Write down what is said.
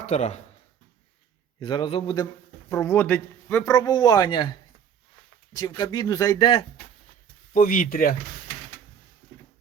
Трактора. І зараз будемо проводити випробування. Чи в кабіну зайде повітря.